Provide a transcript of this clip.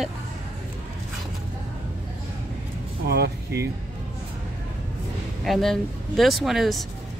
Oh, that's cute. And then this one is